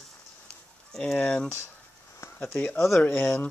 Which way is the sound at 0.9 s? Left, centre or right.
Centre.